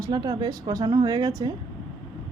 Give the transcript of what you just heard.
মশলাটা বেশ কষানো হয়ে গেছে।